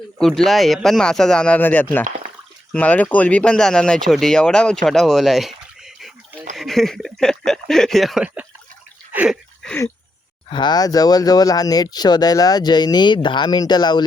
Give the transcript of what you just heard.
कुठला हे पण मासा जाणार नाही त्यातना. मला वाटतं कोलबी पण जाणार नाही छोटी, एवढा छोटा होल आहे. हा जवळजवळ हा नेट शोधायला जैनी 10 मिनिटं लावली.